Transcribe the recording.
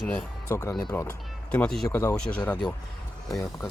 Co kradnie prąd. W tym Matizie okazało się, że radio, jak